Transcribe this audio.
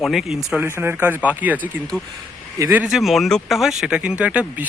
অনেক ইনস্টলেশনের কাজ বাকি আছে, কিন্তু এদের যে মণ্ডপটা হয় সেটা কিন্তু একটা